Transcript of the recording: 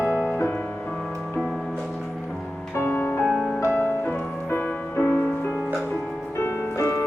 (no speech)